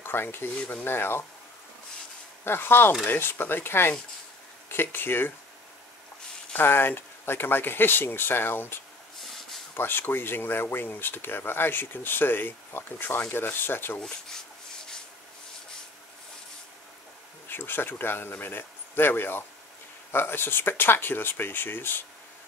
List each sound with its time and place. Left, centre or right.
0.0 s speech: left
2.4 s speech: left
6.5 s speech: left
9.2 s a sound: centre
9.8 s speech: left
17.5 s speech: left